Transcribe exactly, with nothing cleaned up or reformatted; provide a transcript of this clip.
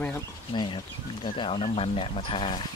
ไหมครับ ไม่ครับก็จะเอาน้ำมันเนี่ยมาทา